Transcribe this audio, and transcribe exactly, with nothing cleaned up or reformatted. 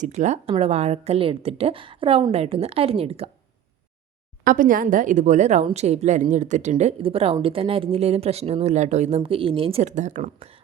നമ്മുടെ വാഴക്കല്ല് എടുത്തിട്ട് റൗണ്ടായിട്ടൊന്ന് അരിഞ്ഞെടുക്കാം. അപ്പം ഞാൻ എന്താ ഇതുപോലെ റൗണ്ട് ഷേപ്പിൽ അരിഞ്ഞെടുത്തിട്ടുണ്ട്. ഇതിപ്പോൾ റൗണ്ടിൽ തന്നെ അരിഞ്ഞില്ലേലും പ്രശ്നമൊന്നുമില്ല കേട്ടോ. ഇത് നമുക്ക് ഇനിയും ചെറുതാക്കണം.